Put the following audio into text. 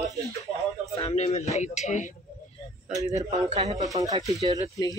सामने में लाइट है और इधर पंखा है, पर पंखा की जरूरत नहीं है।